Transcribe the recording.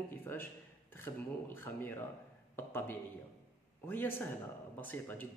كيفاش تخدموا الخميرة الطبيعية، وهي سهلة بسيطة جدا.